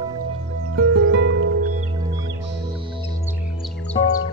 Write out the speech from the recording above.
(no speech)